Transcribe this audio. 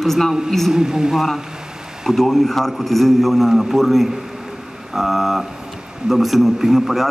Poznal izgubo v gorah. Podobni har kot je zdaj Jovna Naporni, dobesedno odpihne.